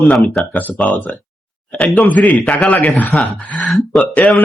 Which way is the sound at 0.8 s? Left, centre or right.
Centre.